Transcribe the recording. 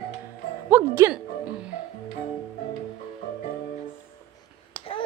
Wag yan.